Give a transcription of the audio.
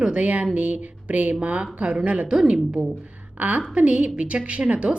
హృదయాన్ని ప్రేమ కరుణలతో నింపు. ఆత్మని విచక్షణతో.